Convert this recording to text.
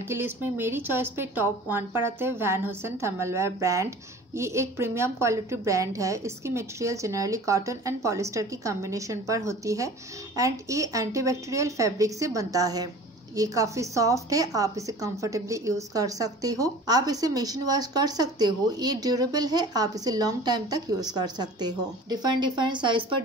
की लिस्ट में मेरी चॉइस पे टॉप 1 पर आते हैं वैन हुसन थर्मलवेयर ब्रांड। ये एक premium quality brand है। इसकी material generally cotton and polyester की कॉम्बिनेशन पर होती है एंड ये एंटीबैक्टीरियल फैब्रिक से बनता है। ये काफ़ी सॉफ्ट है, आप इसे कंफर्टेबली यूज़ कर सकते हो। आप इसे मशीन वॉश कर सकते हो। ये ड्यूरेबल है, आप इसे लॉन्ग टाइम तक यूज़ कर सकते हो। Different different size पर।